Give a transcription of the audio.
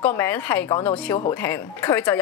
個名係講到超好聽，佢就有。